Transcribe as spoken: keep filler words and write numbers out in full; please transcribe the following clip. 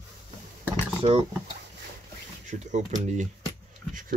So, should open the screw.